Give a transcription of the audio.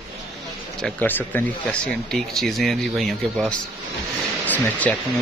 Check कर सकते हैं जी कैसी एंटीक चीज़ें हैं जी भाइयों के पास। इसमें चेक में।